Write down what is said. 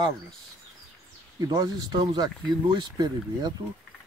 Lavras. E nós estamos aqui no experimento.